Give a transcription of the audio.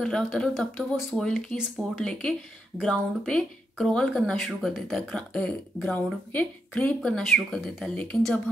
कर रहा होता है तो तब तो वो सोइल की सपोर्ट लेके ग्राउंड पे क्रॉल करना शुरू कर देता है, ग्राउंड पे क्रीप करना शुरू कर देता है। लेकिन जब